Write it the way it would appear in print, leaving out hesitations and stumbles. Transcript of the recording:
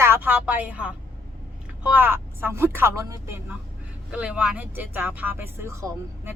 จ๋าพาไปค่ะ เพราะว่าสาวมุดขับรถไม่เป็นเนาะก็เลยวานให้เจ๊จ๋าพาไปซื้อของใน